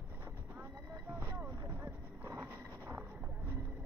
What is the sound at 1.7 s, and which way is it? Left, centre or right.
Clip-clop, right.